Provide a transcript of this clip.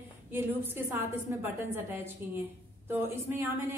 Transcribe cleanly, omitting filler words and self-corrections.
ये लूप्स के साथ इसमें बटन्स अटैच किए हैं। तो इसमें यहाँ मैंने